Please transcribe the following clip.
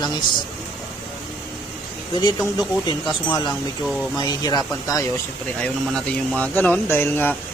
Langis. Pwede itong dukutin, kaso nga lang medyo mahihirapan tayo. Siyempre ayaw naman natin yung mga ganon dahil nga